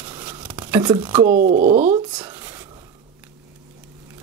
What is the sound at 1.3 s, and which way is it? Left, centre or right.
Speech, right.